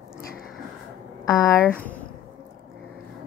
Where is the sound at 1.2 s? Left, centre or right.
Centre.